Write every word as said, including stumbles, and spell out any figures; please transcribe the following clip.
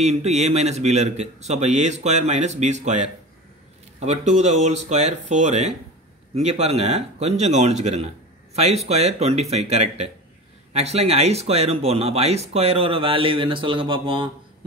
Into ஏ minus பியில் இருக்குது. So அப்போ A square minus B square. அப்போ two the whole square four. இங்கே பாருங்கள், கொஞ்சம் கவனிச்சுக்கிறேங்க. Five square twenty five correct. ஆக்சுவலாக இங்கே ஐ ஸ்கொயரும் போடணும். அப்போ ஐ ஸ்கொயரோட வேல்யூ என்ன சொல்லுங்கள் பார்ப்போம்.